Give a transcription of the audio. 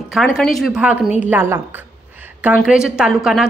ખાણ ખનીજ વિભાગની લાલાંક. કાંકરેજ તાલુકાના.